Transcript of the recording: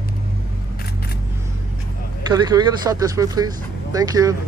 Kelly, can we get a shot this way, please? Thank you.